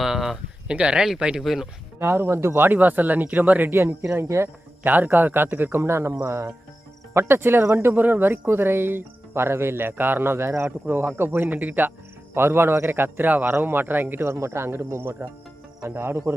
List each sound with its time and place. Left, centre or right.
0.0 s a sound: centre
0.7 s speech: centre
1.4 s speech: centre
2.0 s speech: right
2.7 s speech: right
4.1 s speech: right
4.8 s speech: right
7.1 s speech: right
8.0 s speech: right
10.3 s speech: right
10.7 s speech: right
12.3 s speech: right